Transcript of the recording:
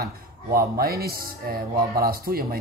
Waa minus, waa plus two iyo minus.